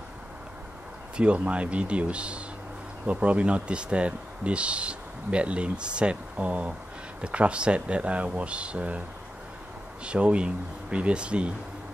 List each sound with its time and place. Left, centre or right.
1.1 s speech: centre
10.0 s speech: centre